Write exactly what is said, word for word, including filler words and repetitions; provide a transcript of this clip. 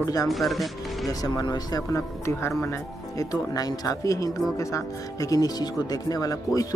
जाम कर दें, जैसे मन वैसे अपना त्यौहार मनाएं। ये तो नाइंसाफ़ी है हिंदुओं के साथ, लेकिन इस चीज़ को देखने वाला कोई।